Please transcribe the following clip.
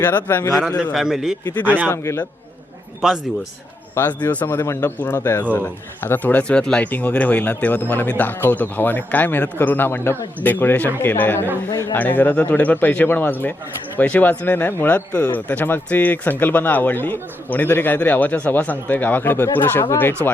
घरात फॅमिली? घरातले फॅमिली. किती दिवस काम केलं? 5 दिवस. 5 दिवसामध्ये मंडप पूर्ण तयार झाला. आता थोड्याच वेळात लाइटिंग वगैरे होईल ना, तेव्हा तुम्हाला मी दाखवतो भावाने काय मेहनत करून हा मंडप डेकोरेशन केलं आहे. आणि खरं तर थोडेफार पैसे पण वाचले. पैसे वाचणे नाही, मुळात त्याच्यामागची एक संकल्पना आवडली. कोणीतरी काहीतरी आवाच्या सभा सांगतंय, गावाकडे भरपूर असे रेट्स.